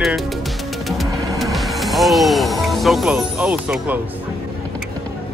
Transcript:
There. Oh, so close. Oh, so close.